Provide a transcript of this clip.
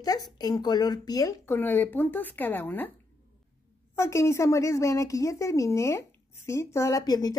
En color piel con 9 puntos cada una. Ok, mis amores, vean, aquí ya terminé, ¿sí? Toda la piernita.